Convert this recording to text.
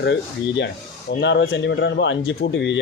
വീതിയാണ്. 1.60 centimetre ആകുമ്പോൾ 5 foot വീതിയാണ്.